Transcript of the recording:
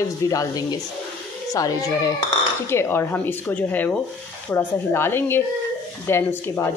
भी डाल देंगे सारे जो है, ठीक है। और हम इसको जो है वो थोड़ा सा हिला लेंगे। Then उसके बाद।